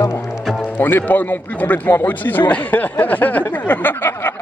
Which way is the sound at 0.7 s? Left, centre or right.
Left.